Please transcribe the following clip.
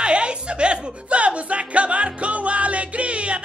É isso mesmo, vamos acabar com a alegria.